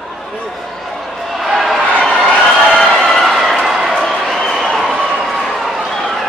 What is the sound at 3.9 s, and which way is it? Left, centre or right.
Crowd, centre.